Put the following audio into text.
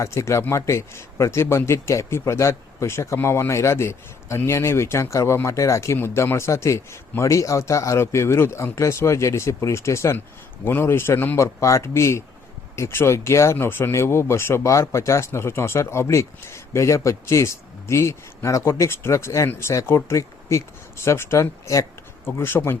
આર્થિક લાભ માટે પ્રતિબંધિત કેફી પદાર્થ પૈસા કમાવાના ઈરાદે અન્યને વેચાણ કરવા માટે રાખી મુદ્દામાલ સાથે મળી આવતા આરોપીઓ વિરુદ્ધ અંકલેશ્વર GIDC police station ગુનો register number part B 111 990 212 50 964/2025, The Narcotics Drugs and Psychotropic Substance Act 1985.